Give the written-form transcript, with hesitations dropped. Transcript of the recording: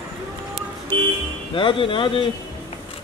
Neha ji, Neha ji.